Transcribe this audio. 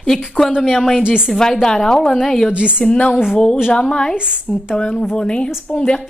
E que quando minha mãe disse vai dar aula, né? E eu disse não vou jamais, então eu não vou nem responder a